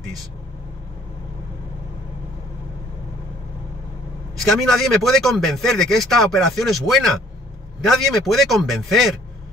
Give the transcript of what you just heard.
Es que a mí nadie me puede convencer de que esta operación es buena. Nadie me puede convencer.